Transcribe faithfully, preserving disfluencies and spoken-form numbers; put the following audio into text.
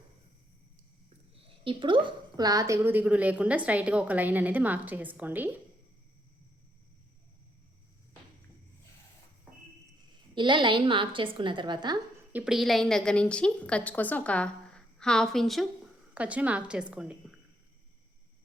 ఇప్పుడు క్లాత్ ఎగుడు దిగుడు లేకుండా స్ట్రైట్గా ఒక లైన్ అనేది మార్క్ చేసుకోండి. ఇలా లైన్ మార్క్ చేసుకున్న తర్వాత ఇప్పుడు ఈ లైన్ దగ్గర నుంచి ఖర్చు కోసం ఒక హాఫ్ ఇంచు ఖర్చుని మార్క్ చేసుకోండి.